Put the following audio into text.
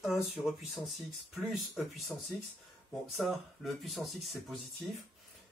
1 sur e puissance x plus e puissance x. Bon, ça, le e puissance x, c'est positif.